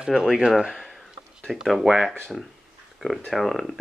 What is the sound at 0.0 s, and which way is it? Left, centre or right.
Speech, centre.